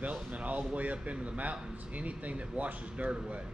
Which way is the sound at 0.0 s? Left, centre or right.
Right.